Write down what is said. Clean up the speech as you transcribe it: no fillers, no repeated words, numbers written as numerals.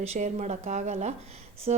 Share ಮಾಡೋಕ್ಕಾಗಲ್ಲ. So.